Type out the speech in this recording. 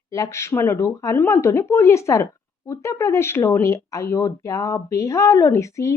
లక్ష్మణుడు, హనుమంతుని పూజిస్తారు. ఉత్తరప్రదేశ్లోని అయోధ్య, బీహార్లోని.